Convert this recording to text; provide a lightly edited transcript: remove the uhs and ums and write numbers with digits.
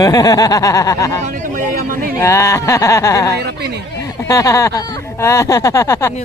Ang mukha nito mayayaman din eh. Hindi mahirap yun eh.